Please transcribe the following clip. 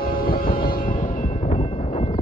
(no speech)